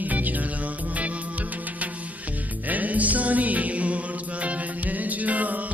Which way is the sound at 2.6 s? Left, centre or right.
Right.